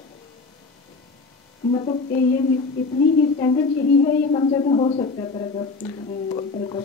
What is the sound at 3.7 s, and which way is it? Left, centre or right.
Speech, left.